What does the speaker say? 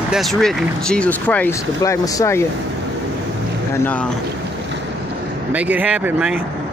That's written, Jesus Christ, the Black Messiah. And make it happen, man.